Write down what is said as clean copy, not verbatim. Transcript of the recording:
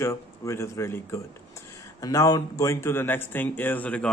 Which is really good. And now going to the next thing is regarding